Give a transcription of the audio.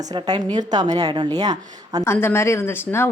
சில டைம் நீர்த்தா மாதிரி ஆகிடும் இல்லையா, அந்த மாதிரி இருந்துச்சுன்னா.